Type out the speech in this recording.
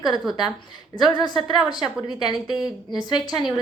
करत होता. जवळजवळ 17 वर्षापूर्वी त्याने ते स्वेच्छानिवृत्ती.